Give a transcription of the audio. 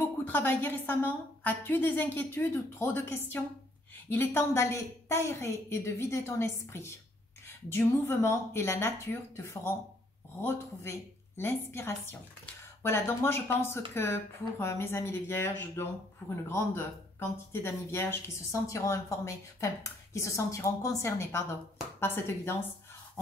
Beaucoup travaillé récemment? As-tu des inquiétudes ou trop de questions? Il est temps d'aller t'aérer et de vider ton esprit. Du mouvement et la nature te feront retrouver l'inspiration. Voilà, donc moi je pense que pour mes amis les vierges, donc pour une grande quantité d'amis vierges qui se sentiront informés, enfin qui se sentiront concernés, pardon, par cette guidance,